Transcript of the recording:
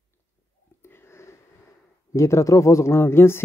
Geterotrof oziqlanadigan.